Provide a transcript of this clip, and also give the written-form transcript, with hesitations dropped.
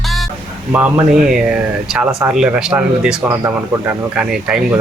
మా అమ్మని చాలాసార్లు రెస్టారెంట్ తీసుకొని వద్దాం అనుకుంటాను, కానీ టైం.